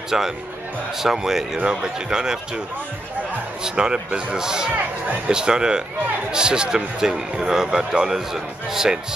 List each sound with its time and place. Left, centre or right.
0.1 s speech: centre
3.6 s speech: centre